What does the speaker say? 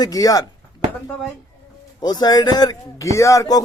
Gear, ও সাইডের gear.